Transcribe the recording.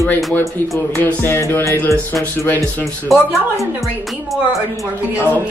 Rate more people, you know what I'm saying, doing a little swimsuit, rating the swimsuit. Or if y'all want him to rate me more or do more videos with me.